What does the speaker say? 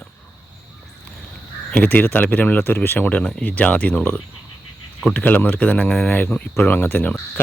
എനിക്ക് തീരെ താല്പര്യമില്ലാത്തൊരു വിഷയം കൂടിയാണ് ഈ ജാതി എന്നുള്ളത്. കുട്ടിക്കാലം മുതൽക്ക് തന്നെ അങ്ങനെയായിരുന്നു, ഇപ്പോഴും അങ്ങനെ തന്നെയാണ്.